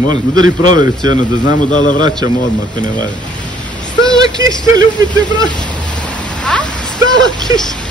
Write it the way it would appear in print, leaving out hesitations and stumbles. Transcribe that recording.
Molim, udari proveru cenu da znamo da li da vraćamo odmah ako ne valja. Stala kiša, ljubite, brate. A? Stala kiša.